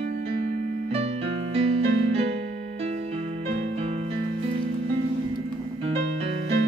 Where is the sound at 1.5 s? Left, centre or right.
Right.